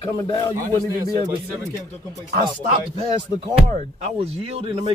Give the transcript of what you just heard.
Coming down, you wouldn't even be able to see. You never came to a complete stop, I stopped past the car. I was yielding to make.